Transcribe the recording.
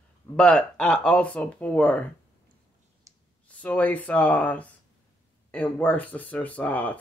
But I also pour soy sauce and Worcestershire sauce.